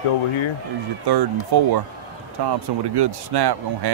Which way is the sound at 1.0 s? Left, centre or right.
Right.